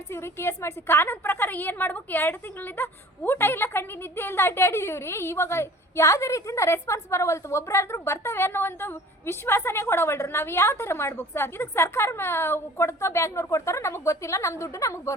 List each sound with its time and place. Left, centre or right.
0.1 s a woman's voice: left